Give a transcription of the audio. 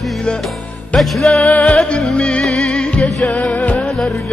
Bekledin mi gecelerce?